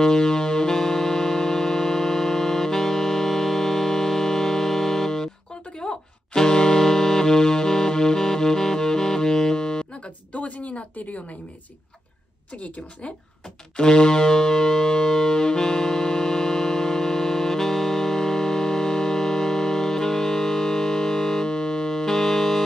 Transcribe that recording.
この時もなんか同時になっているようなイメージ。次いきますね。